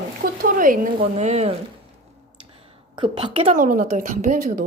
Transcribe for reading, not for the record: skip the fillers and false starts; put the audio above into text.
코토르에 있는 거는 그 밖에다 널어놨더니 담배 냄새가 너무.